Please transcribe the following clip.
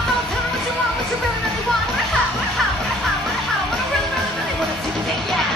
Tell me what you want, what you really, really want. What I really, really, really wanna do, yeah.